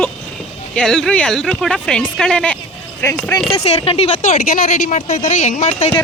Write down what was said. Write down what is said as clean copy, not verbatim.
ಎಲ್ಲರೂ ಕೂಡ ಫ್ರೆಂಡ್ಸ್ಗಳೇನೆ. ಫ್ರೆಂಡ್ಸೇ ಸೇರ್ಕೊಂಡು ಇವತ್ತು ಅಡುಗೆನ ರೆಡಿ ಮಾಡ್ತಾ ಇದ್ದಾರೆ. ಹೆಂಗೆ ಮಾಡ್ತಾ ಇದ್ದಾರೆ?